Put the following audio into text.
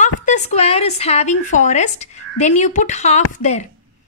Half the square is having forest, then you put half there.